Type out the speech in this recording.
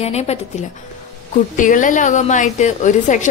പറ്റത്തില്ല. കുട്ടികളുടെ ലോകമായിട്ട് ഒരു സെക്ഷൻ.